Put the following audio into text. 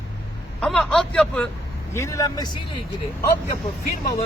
Ama altyapı yenilenmesiyle ilgili altyapı firmaları